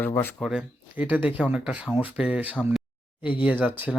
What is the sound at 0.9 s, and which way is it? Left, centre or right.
Speech, right.